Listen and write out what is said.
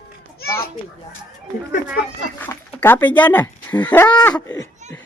કાપી ગયા ને.